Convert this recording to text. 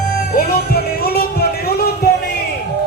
উলুধ্বনি, উলুধ্বনি, উলুধ্বনি।